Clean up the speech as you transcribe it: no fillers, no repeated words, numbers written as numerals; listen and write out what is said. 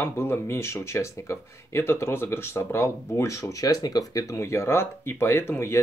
Было меньше участников. Этот розыгрыш собрал больше участников, этому я рад, и поэтому я